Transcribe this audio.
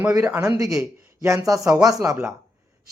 धर्मवीर आनंद दिघे यांचा सहवास लाभला.